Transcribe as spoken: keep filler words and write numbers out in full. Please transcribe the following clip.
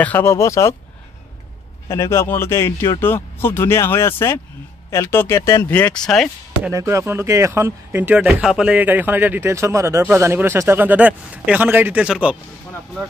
দেখা পাব। চাওক, এনেকৈ আপোনালোকে ইণ্টেৰিয়ৰটো খুব ধুনীয়া হৈ আছে। Alto' K ten V x I. এনেকৈ আপোনালোকে এইখন ইণ্টেৰিয়ৰ দেখা পালে। এই গাড়ীখন এতিয়া ডিটেইলছত মই দাদাৰ পৰা জানিবলৈ চেষ্টা কৰিম। দাদা, এইখন গাড়ী ডিটেইলছত কওক। এইখন আপোনাৰ।